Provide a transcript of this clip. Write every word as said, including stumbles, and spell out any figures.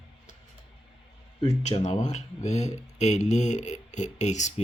üç canavar ve elli X P.